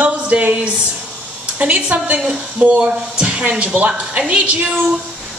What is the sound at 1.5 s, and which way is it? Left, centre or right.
A woman's voice, right.